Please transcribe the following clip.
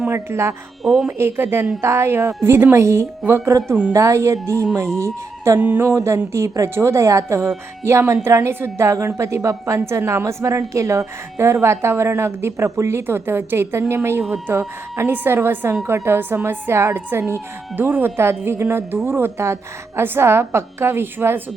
म्हटला, ओम एकदंताय विद्मही वक्रतुंडाय धीमही तन्नो दंती प्रचोदयातः. या मंत्राने सुद्धा गणपती बाप्पांचं नामस्मरण केलं तर वातावरण अगदी प्रफुल्लित होतं, चैतन्यमयी होतं आणि सर्व संकट, समस्या, अडचणी दूर होतात, विघ्न दूर होतात असा पक्का विश्वास.